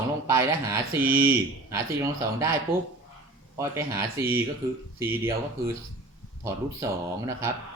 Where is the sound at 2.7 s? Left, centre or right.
Right.